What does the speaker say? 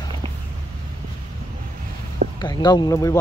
Cái ngông là 17.